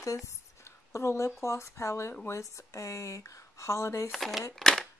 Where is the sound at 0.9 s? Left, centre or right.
Left.